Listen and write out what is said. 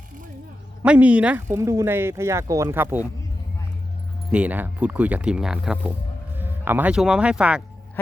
ไม่มีนะ ผมดูในพยากรณ์ครับผม นี่นะฮะพูดคุยกับทีมงานครับผม เอามาให้ชมเอามาให้ฝาก